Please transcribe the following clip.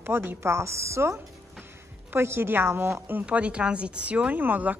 Po' di passo, poi chiediamo un po' di transizioni in modo da